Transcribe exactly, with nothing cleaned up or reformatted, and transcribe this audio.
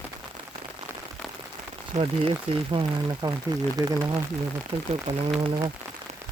สวัสดี FC ทุกท่านนะครับที่อยู่ด้วยกันนะครับอยู่กับต้นโจก่อนน้องนะครับ